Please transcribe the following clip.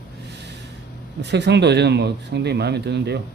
색상도 저는 뭐 상당히 마음에 드는데요.